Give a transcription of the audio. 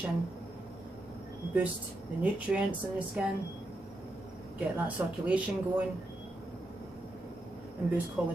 Boost the nutrients in the skin, get that circulation going, and boost collagen.